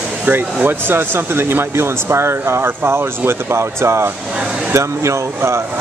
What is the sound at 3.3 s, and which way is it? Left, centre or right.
Speech, right.